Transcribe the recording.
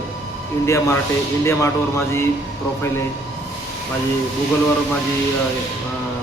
India mart आहे, India मार्टवर माझी profile आहे. माझी गुगलवर माझी.